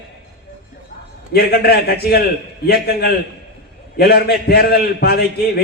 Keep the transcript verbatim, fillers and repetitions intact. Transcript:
இங்க இருக்கின்ற கட்சிகள், இயக்கங்கள் எல்லாருமே தேர்தல் பாதைக்கு.